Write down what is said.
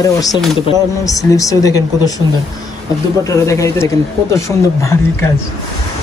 WhatsApp নিতে পারেন। স্লিভসও দেখেন কত সুন্দর, আর দুপাট্টাটা দেখাইতে দেখেন কত সুন্দর ভারী কাজ।